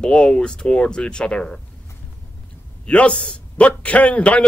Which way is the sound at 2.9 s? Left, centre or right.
Centre.